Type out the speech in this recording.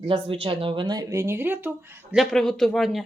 Для звичайного вінігрету, для приготування.